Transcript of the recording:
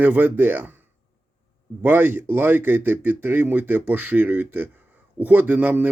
Не веде. Бай, лайкайте, підтримуйте, поширюйте. Угоди нам не.